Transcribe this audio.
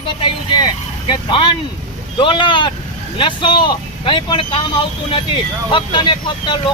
બતાવ્યું છે કે ધન, દોલત, નશો કંઈ પણ કામ આવતું નથી. ફક્ત ને ફક્ત.